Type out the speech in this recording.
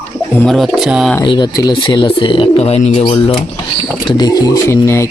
Homer বাচ্চা, এই বাচ্চাগুলো সেল আছে, একটা ভাই নিবে বললো, তো দেখি সে নেয়।